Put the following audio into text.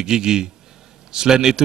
Gigi. Selain itu,